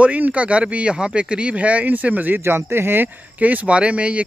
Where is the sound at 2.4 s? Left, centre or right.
Right.